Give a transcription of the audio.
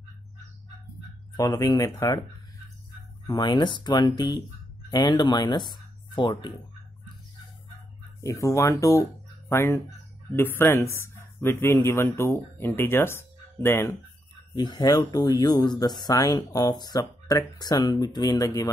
Following method, minus 20 and minus 40. If you want to find difference between given two integers, then we have to use the sign of subtraction between the given.